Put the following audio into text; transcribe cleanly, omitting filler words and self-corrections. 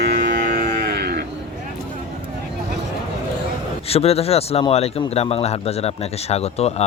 সুপ্রিয় দর্শক, আসসালামু আলাইকুম। গ্রাম বাংলা হাট বাজারে আপনাকে স্বাগত।